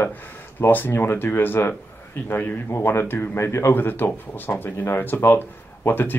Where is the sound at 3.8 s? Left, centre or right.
Left.